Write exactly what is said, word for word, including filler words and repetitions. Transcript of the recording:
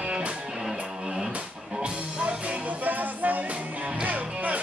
Life in the fast lane.